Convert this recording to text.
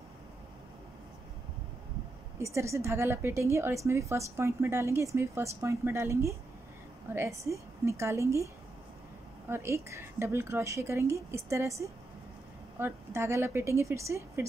इस तरह से धागा लपेटेंगे और इसमें भी फर्स्ट पॉइंट में डालेंगे, इसमें भी फर्स्ट पॉइंट में डालेंगे और ऐसे निकालेंगे और एक डबल क्रोशिया करेंगे इस तरह से और धागा लपेटेंगे, फिर से